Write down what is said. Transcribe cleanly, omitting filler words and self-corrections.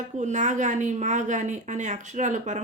నా గాని మా గాని అనే అక్షరాలు.